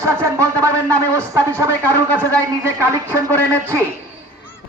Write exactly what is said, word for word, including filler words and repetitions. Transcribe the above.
আছেন, বলতে পারবেন না আমি ওস্তাদ হিসাবে কারোর কাছে যাই, নিজে কালেকশন করে এনেছি।